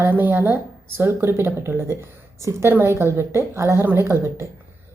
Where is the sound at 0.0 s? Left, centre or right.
Right.